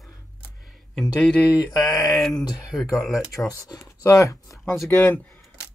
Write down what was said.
Indeedee, and we've got Eelektross. So once again,